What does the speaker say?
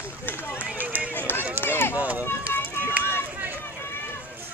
Damage is done now, though.